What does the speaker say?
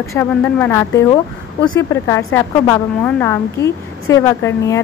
रक्षाबंधन मनाते हो उसी प्रकार से आपको बाबा मोहन राम की सेवा करनी है।